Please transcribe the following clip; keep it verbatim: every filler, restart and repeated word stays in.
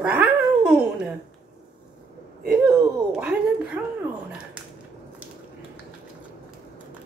Brown! Ew, why is it brown?